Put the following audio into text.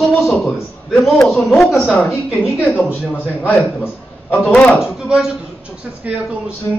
々とです。でもその農家さん1軒2軒かもしれませんがやってます。あとは直売所と直接契約を結ん